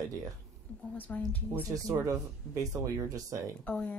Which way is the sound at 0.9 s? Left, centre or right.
Left.